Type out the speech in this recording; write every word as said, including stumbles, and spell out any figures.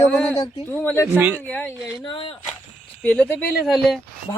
तू मला एक सांग, या यायनं पेले तर पेले झाले.